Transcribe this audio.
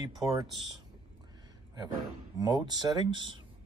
Ports. We have our mode settings.